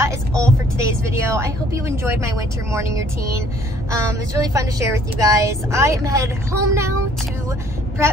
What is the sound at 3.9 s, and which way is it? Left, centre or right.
A woman's voice, centre.